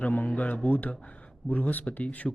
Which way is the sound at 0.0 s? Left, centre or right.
Left.